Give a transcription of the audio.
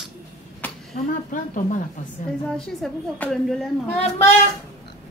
Maman, prends ton mal à patience. Les archives, c'est pour faire le ndolé, maman. Maman!